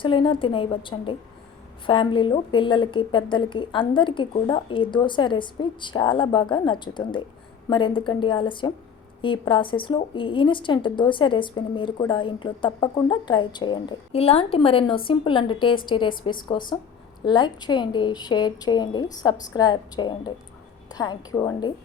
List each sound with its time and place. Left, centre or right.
0.0 s a woman's voice: left